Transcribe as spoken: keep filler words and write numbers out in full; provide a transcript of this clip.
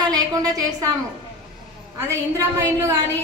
లేకుండా చేస్తాము. అదే ఇందిరమ్మ ఇండ్లు కానీ.